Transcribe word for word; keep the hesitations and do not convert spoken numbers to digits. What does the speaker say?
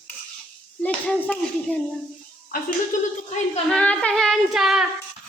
लय छान सांगते त्यांना. अशी लुचू लुचू खाईल का? हा, आता ह्यांच्या.